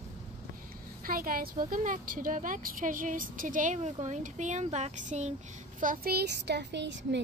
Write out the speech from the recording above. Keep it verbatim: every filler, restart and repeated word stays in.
Hi guys, welcome back to Doorbox Treasures. Today we're going to be unboxing Fluffy Stuffies Mini.